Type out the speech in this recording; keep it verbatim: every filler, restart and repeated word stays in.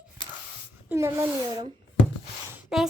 İnanamıyorum. Neyse.